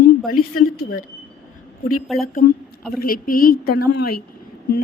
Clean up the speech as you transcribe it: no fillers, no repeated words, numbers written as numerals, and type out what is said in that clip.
பலி செலுத்துவர். குடிப்பழக்கம் அவர்களை பேய்த்தனமாய்.